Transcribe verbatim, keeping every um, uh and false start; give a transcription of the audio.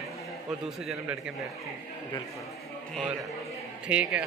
और दूसरी जानिब लड़कियाँ बैठती हैं। बिल्कुल। और ठीक है।